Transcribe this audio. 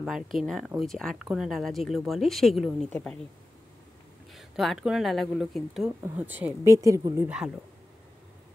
আবার কিনা ওই যে আটকোনা ডালা যেগুলো বলে সেগুলোও নিতে পারি। তো আটকোনা ডালাগুলো কিন্তু হচ্ছে বেতেরগুলোই ভালো।